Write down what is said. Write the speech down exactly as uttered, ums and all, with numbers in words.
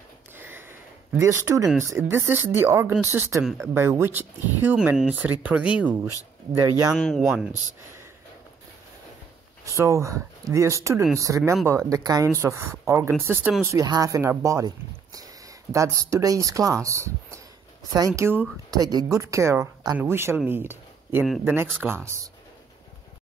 Dear students, this is the organ system by which humans reproduce their young ones. So, dear students, remember the kinds of organ systems we have in our body. That's today's class. Thank you, take a good care, and we shall meet in the next class.